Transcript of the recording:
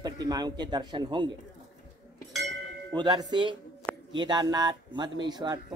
प्रतिमाओं के दर्शन होंगे। उधर से केदारनाथ, मधमेश्वर,